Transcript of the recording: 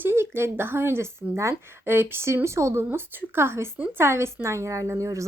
Öncelikle daha öncesinden pişirmiş olduğumuz Türk kahvesinin telvesinden yararlanıyoruz.